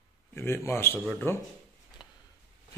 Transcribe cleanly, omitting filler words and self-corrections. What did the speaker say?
ఇది master bedroom.